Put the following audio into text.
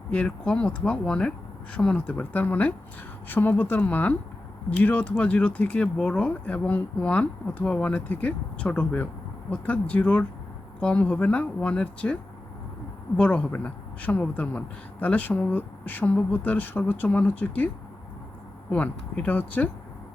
এর কম অথবা ওয়ানের সমান হতে পারে। তার মানে সম্ভাব্যতার মান 0 অথবা 0 থেকে বড় এবং 1 অথবা ওয়ানের থেকে ছোট হবে, অর্থাৎ জিরোর কম হবে না, ওয়ানের চেয়ে বড় হবে না সম্ভাব্যতার মান। তাহলে সম্ভাব্যতার সর্বোচ্চ মান হচ্ছে কি? 1। এটা হচ্ছে।